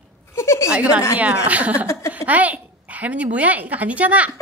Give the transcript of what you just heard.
아, 이건 아니야. 아이, 할머니 뭐야? 이거 아니잖아.